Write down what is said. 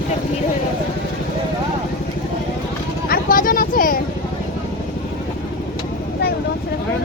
ভিড় হয়ে গেছে। আর কজন আছে? কোথায় গেল তোমার ছেলে? কোথায়?